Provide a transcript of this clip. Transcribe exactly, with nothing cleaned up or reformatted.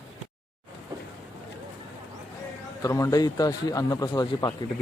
तर मंडळी, इथं अशी अन्नप्रसादाची पाकिट.